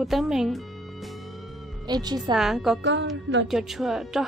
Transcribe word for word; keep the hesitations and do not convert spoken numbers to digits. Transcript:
Tớ mình ê chỉ xa có có lo cho chùa cho.